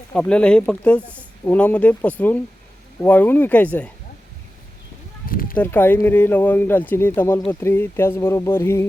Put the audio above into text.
आपल्याला हे फक्त उन्हामध्ये पसरून वाळवून विकायचं आहे. तर काळी मिरी, लवंग, दालचिनी, तमालपत्री, त्याचबरोबर हिंग.